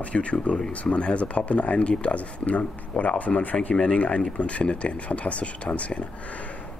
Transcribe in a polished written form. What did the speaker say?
Auf YouTube übrigens, wenn man Hellzapoppin eingibt, also, ne, oder auch wenn man Frankie Manning eingibt, man findet den. Fantastische Tanzszene.